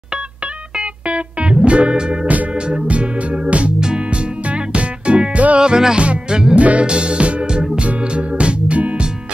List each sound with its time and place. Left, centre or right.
0.7 s music: right
5.6 s music: centre
5.9 s music: right